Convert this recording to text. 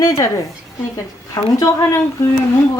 안내자를 그러니까 강조하는 글 문구가.